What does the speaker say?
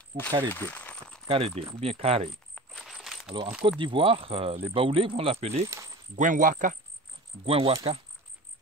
Ou Karédé, Karédé ou bien Carré. Alors en Côte d'Ivoire, les Baoulés vont l'appeler Gwenwaka. Gwenwaka.